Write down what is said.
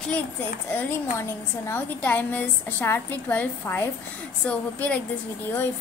Actually, it's early morning, so now the time is sharply 12:05. So hope you like this video. If